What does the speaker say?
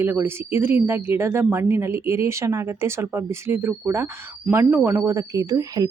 ಇದರಿಂದ ಗಿಡದ ಮಣ್ಣಿನಲ್ಲಿ ಏರಿಯೇಷನ್ ಆಗುತ್ತೆ. ಸ್ವಲ್ಪ ಬಿಸಿಲಿದ್ರೂ ಕೂಡ ಮಣ್ಣು ಒಣಗೋದಕ್ಕೆ ಇದು ಹೆಲ್ಪ್.